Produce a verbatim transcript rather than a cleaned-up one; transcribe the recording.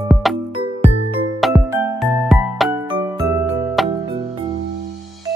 (no speech)